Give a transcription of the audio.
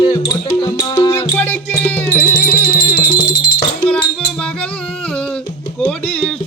போட்டுக்கம்மா. இப்படிக்கு உங்கள் அன்பு மகள் கோடி.